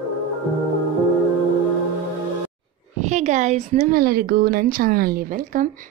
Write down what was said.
Hey guys, ನಿಮ್ಮೆಲ್ಲರಿಗೂ ನನ್ನ ಚಾನಲಲ್ಲಿ welcome.